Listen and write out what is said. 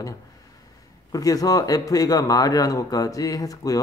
아니야. 그렇게 해서 FA가 말이라는 것까지 했고요.